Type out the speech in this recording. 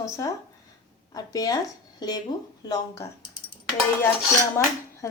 শসা আর পেঁয়াজ, লেবু, লঙ্কা। তো এই আজকে আমার।